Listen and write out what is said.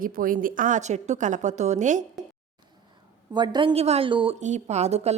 పోయింది. ఆ చెట్టు కలపతోనే వడ్రంగి వాళ్ళు ఈ పాదుకల.